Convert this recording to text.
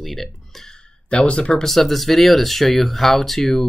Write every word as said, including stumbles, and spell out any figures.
Delete it. That was the purpose of this video, to show you how to